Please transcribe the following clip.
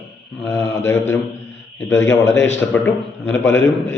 അദ്ദേഹത്തിനും ഈ പേരയ്ക്ക വളരെ ഇഷ്ടപ്പെട്ടു. അങ്ങനെ പലരും.